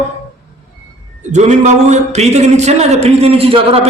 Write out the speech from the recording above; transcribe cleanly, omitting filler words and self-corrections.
জমিনবাবু free থেকে নিচ্ছেন না যে ফ্রিতে নিচ্ছি যতটা।